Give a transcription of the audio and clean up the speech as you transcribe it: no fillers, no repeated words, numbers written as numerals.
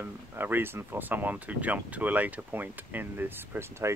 a reason for someone to jump to a later point in this presentation.